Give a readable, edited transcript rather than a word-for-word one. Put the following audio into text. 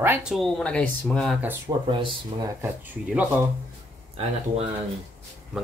Alright, so muna guys, mga ka-Swertres, mga ka-3D Lotto, ang atuang.